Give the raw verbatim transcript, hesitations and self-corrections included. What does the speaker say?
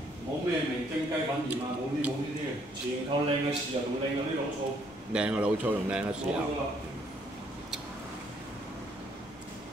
冇咩味精雞粉鹽啊，冇呢冇呢啲嘅，全靠靚嘅豉油同靚嘅啲老醋。靚嘅老醋同靚嘅豉油。冇錯啦。